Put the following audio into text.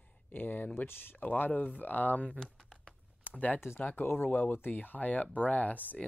In which a lot of that does not go over well with the high-up brass.